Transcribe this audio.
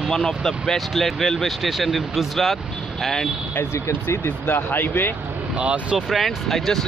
One of the best railway station in Gujarat, and as you can see, this is the highway. So friends, I just